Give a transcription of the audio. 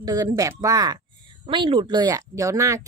เดินแบบว่าไม่หลุดเลยอะ่ะ เดี๋ยวหน้า